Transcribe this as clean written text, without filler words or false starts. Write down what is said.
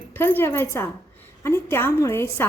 विठ्ठल जेवायचा आणि त्यामुळे.